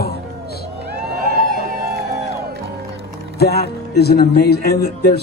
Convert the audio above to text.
That is an amazing, and there's